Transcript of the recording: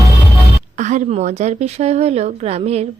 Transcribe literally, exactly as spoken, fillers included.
আর মজার বিষয় হলো, গ্রামের।